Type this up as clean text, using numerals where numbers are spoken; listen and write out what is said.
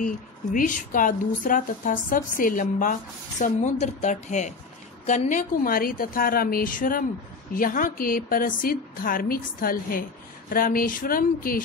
विश्व का दूसरा तथा सबसे लंबा समुद्र तट है। कन्याकुमारी तथा रामेश्वरम यहाँ के प्रसिद्ध धार्मिक स्थल हैं। रामेश्वरम के।